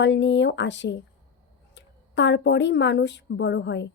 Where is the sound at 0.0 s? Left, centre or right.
Left.